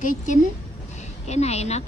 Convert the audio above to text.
Ký 9. Cái này nó.